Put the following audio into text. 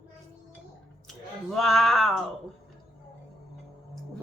Wow.